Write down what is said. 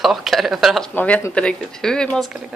Saker överallt. Man vet inte riktigt hur man ska lyckas.